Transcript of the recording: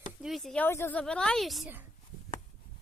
Дивіться, я ось забираюся.